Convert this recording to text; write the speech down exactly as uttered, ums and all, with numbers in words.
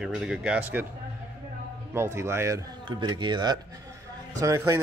A really good gasket, multi-layered, good bit of gear that. So I'm gonna clean